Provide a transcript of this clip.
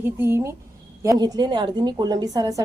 ही ती मी या घेतली आणि अर्धी मी कोलंबी सारासाठी.